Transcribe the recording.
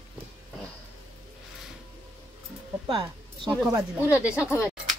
Papa, ଶଙ୍ଖ ବାଜିଲା। ପୁର ଦେ, ଶଙ୍ଖ।